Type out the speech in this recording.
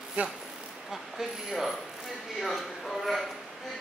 Yeah. Good girl. Good girl, Dakota. Good.